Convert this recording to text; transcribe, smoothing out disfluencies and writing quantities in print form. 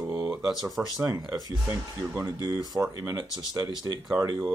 So that's our first thing. If you think you're going to do 40 minutes of steady state cardio